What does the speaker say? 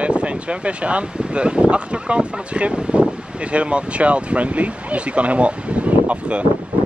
Heeft geen zwemvestje aan. De achterkant van het schip is helemaal child-friendly. Dus die kan helemaal afge...